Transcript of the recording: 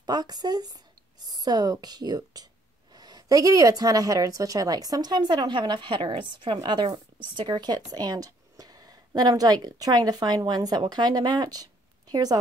Boxes. So cute. They give you a ton of headers, which I like. Sometimes I don't have enough headers from other sticker kits, and then I'm like trying to find ones that will kind of match. Here's all.